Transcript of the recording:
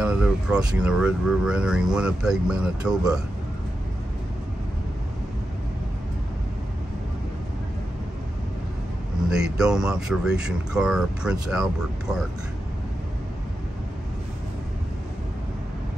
Canada, crossing the Red River, entering Winnipeg, Manitoba. And the Dome Observation Car, Prince Albert Park.